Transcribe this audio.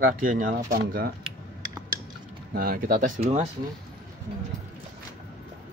Apakah dia nyala apa enggak. Nah, kita tes dulu, Mas, ini. Nah.